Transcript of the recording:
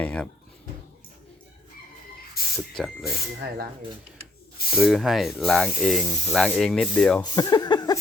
ครับ สุดจัดเลย หรือให้ล้างเอง รื้อให้ล้างเอง ล้างเองนิดเดียว